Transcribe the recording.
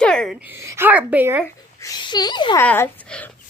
turn. Heart Bear, she has.